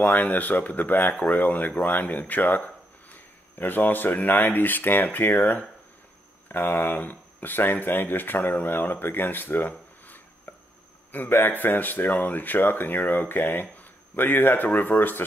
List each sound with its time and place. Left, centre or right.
0.1 s speech: left
6.5 s speech: left
10.5 s a sound: left
11.1 s a man's voice: left